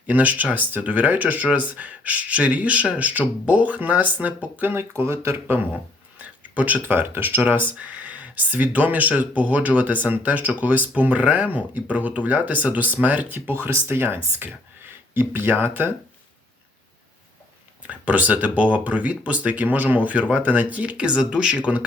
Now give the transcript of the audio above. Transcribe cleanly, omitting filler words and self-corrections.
І нещастя, довіряючи щораз щиріше, що Бог нас не покине, коли терпимо. По-четверте, щораз свідоміше погоджуватися на те, що колись помремо, і приготовлятися до смерті по-християнськи. І п'яте, просити Бога про відпуст, який можемо офірувати не тільки за душі конкретні.